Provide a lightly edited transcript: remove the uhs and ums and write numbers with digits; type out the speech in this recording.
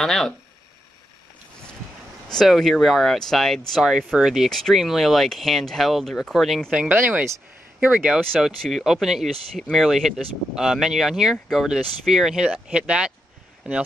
On out. So here we are outside. Sorry for the extremely, like, handheld recording thing. But anyways, here we go. So to open it, you just merely hit this menu down here, go over to this sphere and hit that, and they'll